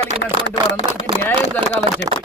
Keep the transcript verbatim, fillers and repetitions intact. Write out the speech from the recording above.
కలిగినటువంటి వారందరికీ న్యాయం జరగాలని చెప్పి.